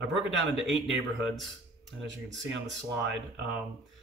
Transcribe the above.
I broke it down into 8 neighborhoods, and as you can see on the slide,